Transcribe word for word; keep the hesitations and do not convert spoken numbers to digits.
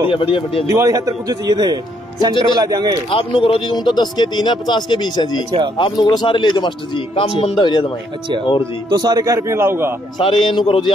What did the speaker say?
बढ़िया बढ़िया बढ़िया। दिवाली खातर कुछ चाहिए थे, सेंटर में ला देंगे। आप नु करो जी, उन तो दस के तीन है, पचास के बीस है जी। अच्छा। आप नु करो सारे ले जाओ मास्टर जी, काम मंदा हो रहा तुम्हारे। अच्छा। और जी तो सारे घर पे लाऊंगा। सारे नु करो जी।